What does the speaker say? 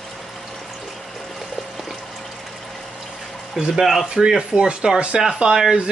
There's about 3 or 4 star sapphires